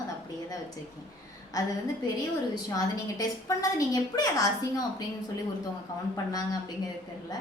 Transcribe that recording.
அதை அப்படியே தான் வச்சுருக்கேன். அது வந்து பெரிய ஒரு விஷயம். அது நீங்கள் டெஸ்ட் பண்ணது நீங்கள் எப்படி அது அசிங்கம் அப்படின்னு சொல்லி ஒருத்தவங்க கவுண்ட் பண்ணாங்க அப்படிங்கிறது தெரில.